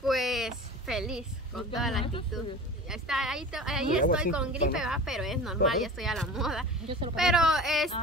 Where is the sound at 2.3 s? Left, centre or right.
Centre.